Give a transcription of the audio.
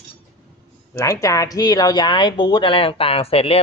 หลังจากที่เราย้ายบูชอะไรต่างๆ เสร็จเรียบ